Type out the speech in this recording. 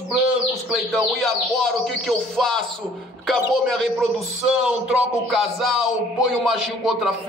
Brancos, Cleitão, e agora o que que eu faço? Acabou minha reprodução, troco o casal, põe o machinho contra a